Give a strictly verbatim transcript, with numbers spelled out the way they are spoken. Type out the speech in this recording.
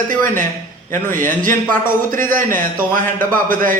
જતી હોય ને, એનું એન્જિન પાટો ઉતરી જાય ને તો વાહે ડબ્બા બધા.